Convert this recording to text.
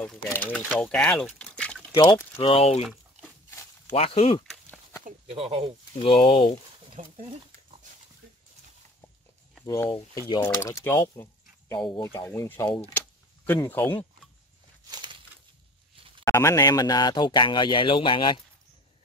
Kìa nguyên xô cá luôn. Chốt rồi. Quá khứ. Gồ. Rô cái vồ cái chốt nữa. Trời ơi, trời nguyên xô luôn. Kinh khủng. Mấy anh em mình thu cần rồi về luôn bạn ơi.